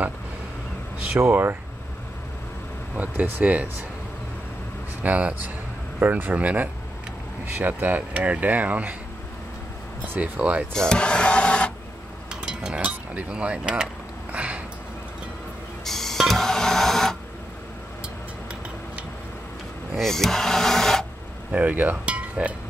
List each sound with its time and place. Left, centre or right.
1.2 s speech: right
3.0 s speech: right
5.0 s speech: right
10.0 s speech: right
10.7 s speech: centre
12.3 s a sound: centre
14.3 s sniff: centre
15.8 s printer: centre
20.0 s speech: centre
21.5 s speech: right